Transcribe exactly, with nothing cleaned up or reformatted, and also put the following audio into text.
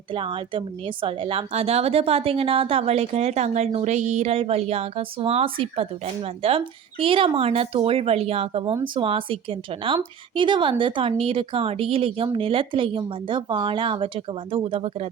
ஆழ்த்தும்னே சொல்லலாம். அதாவது பார்த்தீங்கன்னா தவளைகள் தங்கள் நுரையீரல் வழியாக சுவாசிப்பதுடன் வந்து ஈரமான தோல் வழியாகவும் சுவாசிக்கின்றன. இது வந்து தண்ணீருக்கு அடியிலையும் நிலத்திலையும் வந்து வாழ அவற்றுக்கு வந்து உதவுகிறது.